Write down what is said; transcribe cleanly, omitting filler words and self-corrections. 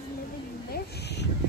Living Wish.